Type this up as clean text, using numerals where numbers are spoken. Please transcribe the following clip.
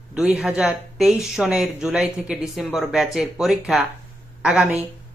2023 সনের জুলাই থেকে ডিসেম্বর ব্যাচের পরীক্ষা আগামী